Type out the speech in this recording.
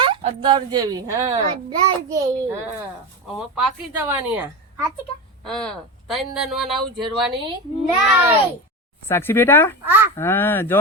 અદર જેવી, હા. અદર જેવી. હા, આમાં પાકી જવાની આ. સાચી કે? હા, ત્રણ દનવાના ઉછેરવાની. નહીં. સાક્ષી બેટા, હા, જો.